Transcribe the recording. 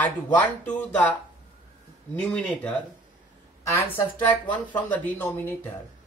Add 1 to the numerator and subtract 1 from the denominator.